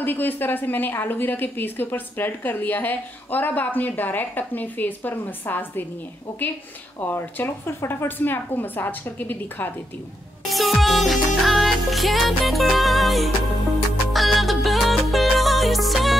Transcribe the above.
हल्दी को इस तरह से मैंने एलोवेरा के पीस के ऊपर स्प्रेड कर लिया है और अब आपने डायरेक्ट अपने फेस पर मसाज देनी है। ओके, और चलो फिर फटाफट से मैं आपको मसाज करके भी दिखा देती हूँ।